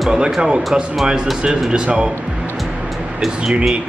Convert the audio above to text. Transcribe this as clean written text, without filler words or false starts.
But look how customized this is and just how it's unique.